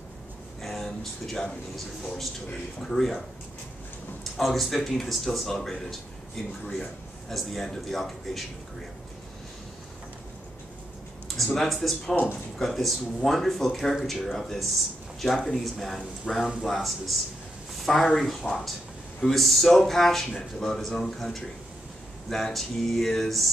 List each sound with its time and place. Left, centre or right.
0.6 s a sound: centre
2.8 s speech: centre
11.2 s speech: centre
20.2 s speech: centre